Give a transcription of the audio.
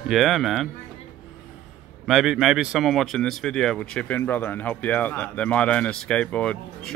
Yeah, man. Maybe someone watching this video will chip in, brother, and help you out. They might own a skateboard.